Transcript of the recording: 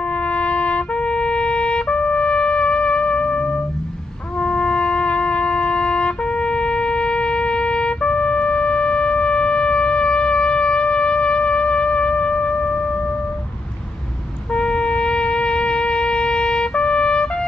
(no speech)